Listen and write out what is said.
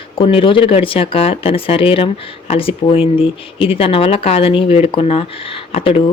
కొన్ని రోజులు గడిచాక తన శరీరం అలసిపోయింది. ఇది తన వల్ల కాదని వేడుకున్న అతడు.